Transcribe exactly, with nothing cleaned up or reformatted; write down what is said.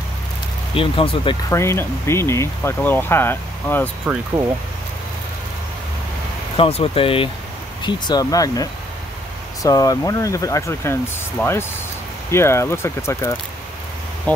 It even comes with a crane beanie, like a little hat. Oh, that's pretty cool. Comes with a pizza magnet. So I'm wondering if it actually can slice. Yeah, it looks like it's like a